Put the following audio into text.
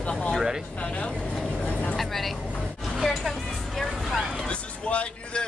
You ready? I'm ready. Here comes the scary part. This is why I do this.